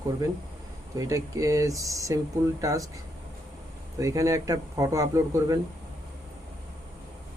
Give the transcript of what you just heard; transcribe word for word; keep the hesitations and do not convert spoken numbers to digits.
করবেন। তো এটা সিম্পল টাস্ক। তো এখানে একটা ফটো আপলোড করবেন।